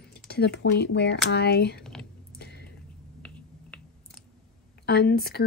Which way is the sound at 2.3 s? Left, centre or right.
Left.